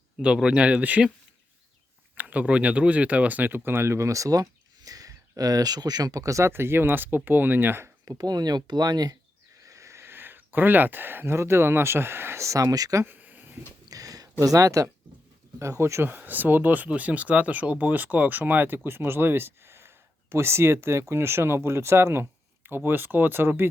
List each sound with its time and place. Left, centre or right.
0.3 s speech: centre
2.1 s speech: centre; by 6.5 s right
6.5 s speech: right
8.0 s speech: right
9.6 s speech: right
13.1 s a sound: right
13.8 s a sound: right
15.5 s speech: right
16.1 s speech: right